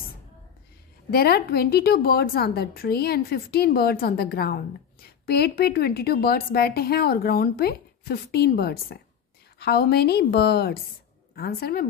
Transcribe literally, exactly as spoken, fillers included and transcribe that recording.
There are twenty two birds on the tree and fifteen birds on the ground. पेड़ पे twenty two birds बैठे हैं और ground पे fifteen birds हैं। How many birds? Answer में।